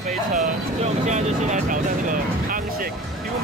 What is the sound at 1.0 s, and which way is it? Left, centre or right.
Speech, right.